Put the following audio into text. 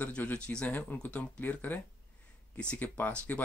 जो जो चीज़ें हैं उनको तो हम क्लियर करें। किसी के पास्ट के बारे।